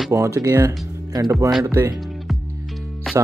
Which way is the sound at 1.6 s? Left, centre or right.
Right.